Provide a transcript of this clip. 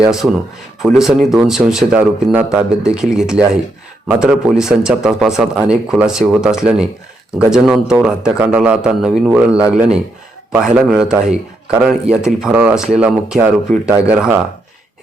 असून पोलिसांनी दोन संशयित आरोपींना ताब्यात देखील घेतले आहे. मात्र पोलिसांच्या तपासात अनेक खुलासे होत असल्याने गजानन तौर हत्याकांडाला आता नवीन वळण लागल्याने पाहायला मिळत आहे. कारण यातील फरार असलेला मुख्य आरोपी टायगर हा.